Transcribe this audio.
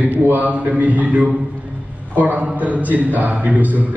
Uang demi hidup orang tercinta di dusun.